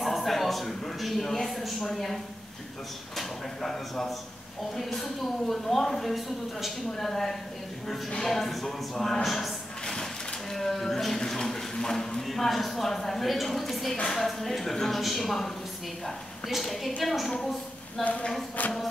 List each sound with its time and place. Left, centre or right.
0.0 s a sound: centre
3.2 s a woman's voice: centre
18.6 s music: left